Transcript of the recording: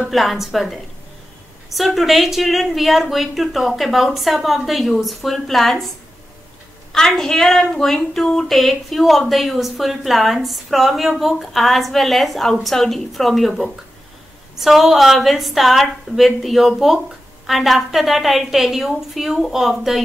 Plants were there. So today, children, we are going to talk about some of the useful plants. And here I am going to take few of the useful plants from your book as well as outside from your book. So we'll start with your book, and after that I'll tell you few of the